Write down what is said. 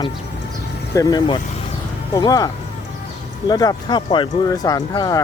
เต็มไปหมด ผมว่า ระดับท่าปล่อยผู้โดยสารท่า